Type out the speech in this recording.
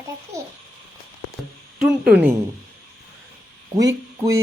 Tuntuni, quick quick.